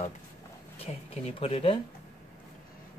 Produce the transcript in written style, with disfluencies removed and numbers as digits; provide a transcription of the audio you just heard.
Okay, can you put it in?